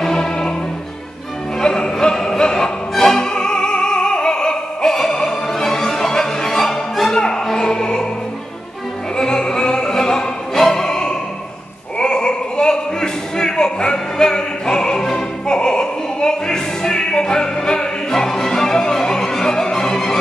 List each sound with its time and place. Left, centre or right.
0.0 s music: centre
1.6 s opera: centre
7.4 s music: centre
9.1 s opera: centre
10.6 s music: centre
12.0 s a sound: left